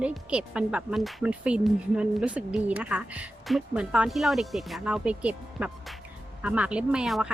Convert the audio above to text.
ได้เก็บมันแบบมันฟินมันรู้สึกดีนะคะเหมือนตอนที่เราเด็กๆอ่ะเราไปเก็บแบบ หมากเล็บแมวอะค่ะ